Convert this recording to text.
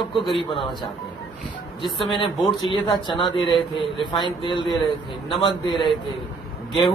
सबको गरीब बनाना चाहते हैं। जिस समय इन्हें वोट चाहिए था चना दे रहे थे, रिफाइंड तेल दे रहे थे, नमक दे रहे थे, गेहूं।